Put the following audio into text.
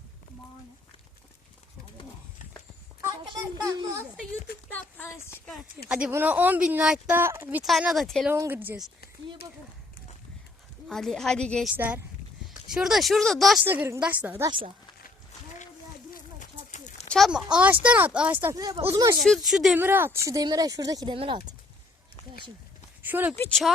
Arkadaşlar nasıl YouTube'dan para çıkartıyor. Hadi buna 10.000 like'da bir tane de telefon kıracağız. İyi bakın. Hadi hadi gençler. Şurada şurada taşla kırın, taşla taşla. Hayır ya, direkt ben çarptı. Çarpma, ağaçtan at, ağaçtan. O zaman şu demire at, şu demire, şuradaki demire at. Şöyle bir çağ.